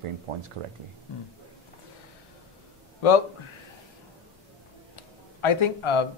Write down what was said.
Pain points correctly? Well, I think